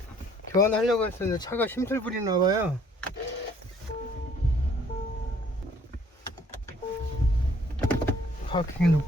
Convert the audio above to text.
교환하려고 했었는데 차가 심술 부리나 봐요. 파킹.